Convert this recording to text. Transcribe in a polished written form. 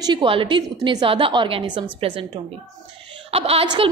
अच्छी क्वालिटी उतने ज़्यादा ऑर्गेनिजम्स प्रेजेंट होंगे। अब आजकल।